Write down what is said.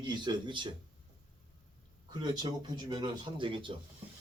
있어야지, 그치? 그래 제곱해주면은 3 되겠죠.